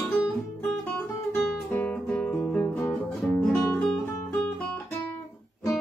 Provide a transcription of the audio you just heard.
(no speech)